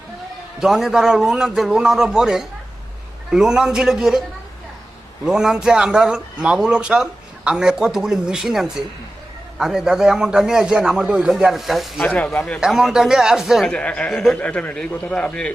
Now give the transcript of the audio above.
যখন তারা লোন আনছে, লোন আনার পরে লোন আনছিল কি রে, লোন আনছে আমরা মাহবুল হক সাহেব, আমরা কতগুলি মেশিন আনছে। আরে দাদা এমন টাইমে আসছেন, আমার তো ওইখান দিয়ে আরেকটা আচ্ছা, এমন টাইমে আসছেন। আচ্ছা, একটা মিনিট, এই কথাটা আপনি।